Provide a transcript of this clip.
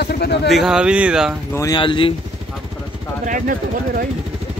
दिखा भी नहीं रहा गोनियाल जी। ब्राइटनेस तो खोल रही।